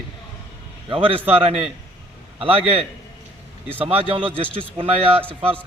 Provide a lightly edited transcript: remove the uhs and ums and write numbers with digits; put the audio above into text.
వ్యవహరిస్తారని, అలాగే ఈ సమాజంలో జస్టిస్ పున్నయ్య సిఫార్సు.